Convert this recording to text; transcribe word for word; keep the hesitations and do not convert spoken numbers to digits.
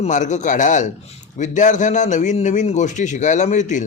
मार्ग काढाल. विद्यार्थ्यांना नवीन नवीन गोष्टी शिकायला मिळतील.